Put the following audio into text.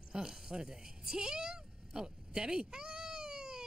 Oh, what a day. Tim? Oh, Debbie? Hey!